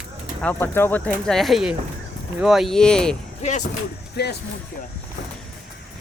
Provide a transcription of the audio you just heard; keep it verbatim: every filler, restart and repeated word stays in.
હવે પથ્થરો પર થઈને ચડ્યા. જો એ. Fresh mood, fresh mood કહેવાય.